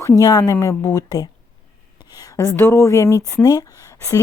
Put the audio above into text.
Слухняними бути. Здоров'я міцне.